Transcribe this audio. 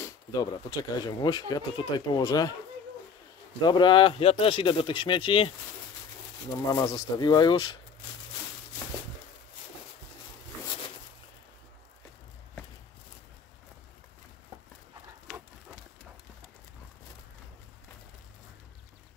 Dobra, poczekaj, ziomuś, ja to tutaj położę. Dobra, ja też idę do tych śmieci. No mama zostawiła już.